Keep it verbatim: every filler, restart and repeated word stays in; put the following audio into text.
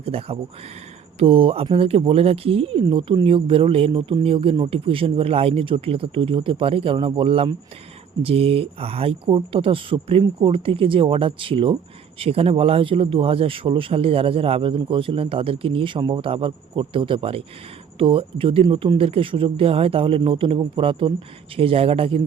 দেখাবো। তো আপনাদেরকে বলে রাখি, নতুন নিয়োগ বেরোলে, নতুন নিয়োগের নোটিফিকেশান বেরোলে আইনি জটিলতা তৈরি হতে পারে। কেননা বললাম যে হাইকোর্ট তথা সুপ্রিম কোর্ট থেকে যে অর্ডার ছিল, সেখানে বলা হয়েছিল দু হাজার ষোলো সালে যারা যারা আবেদন করেছিলেন তাদেরকে নিয়ে সম্ভবত আবার করতে হতে পারে। তো যদি নতুনদেরকে সুযোগ দেওয়া হয়, তাহলে নতুন এবং পুরাতন সেই জায়গাটা কিন্তু।